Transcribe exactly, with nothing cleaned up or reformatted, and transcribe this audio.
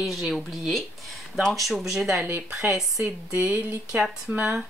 Et j'ai oublié. Donc, je suis obligée d'aller presser délicatement.